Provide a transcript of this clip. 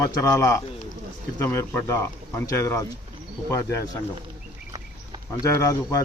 సంవత్సరాల క్రితం ఏర్పడ్డ పంచాయతీరాజ్ ఉపాధ్యాయ సంఘం. పంచాయతీరాజ్.